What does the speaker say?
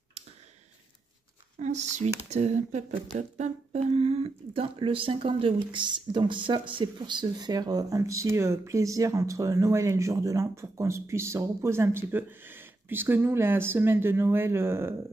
Ensuite, dans le 52 weeks. Donc ça, c'est pour se faire un petit plaisir entre Noël et le jour de l'an, pour qu'on puisse se reposer un petit peu. Puisque nous, la semaine de Noël,